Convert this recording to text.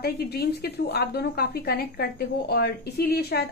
है कि ड्रीम्स के थ्रू आप दोनों काफी कनेक्ट करते हो और इसीलिए शायद।